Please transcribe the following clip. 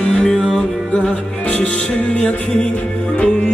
운명인가 시실리아 킹.